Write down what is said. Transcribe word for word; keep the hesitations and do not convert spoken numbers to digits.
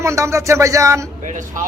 কেমন দাম যাচ্ছেন ভাইজান? এটা।